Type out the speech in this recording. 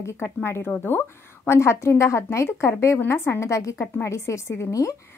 Cut ಮಾಡಿರೋದು. ಒಂದು 10ರಿಂದ 15 ಕರಿಬೇವನ್ನ ಸಣ್ಣದಾಗಿ ಕಟ್ ಮಾಡಿ ಸೇರಿಸಿದ್ದೀನಿ.